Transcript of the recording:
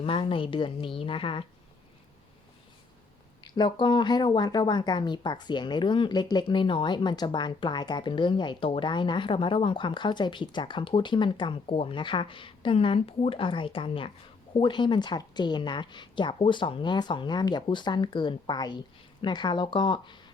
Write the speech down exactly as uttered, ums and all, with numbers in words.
มากในเดือนนี้นะคะ แล้วก็ให้ระวัดระวังการมีปากเสียงในเรื่องเล็กๆ น้อยๆ มันจะบานปลายกลายเป็นเรื่องใหญ่โตได้นะ ระมัดระวังความเข้าใจผิดจากคำพูดที่มันกำกวมนะคะ ดังนั้นพูดอะไรกันเนี่ย พูดให้มันชัดเจนนะ อย่าพูดสองแง่สองง่าม อย่าพูดสั้นเกินไปนะคะ แล้วก็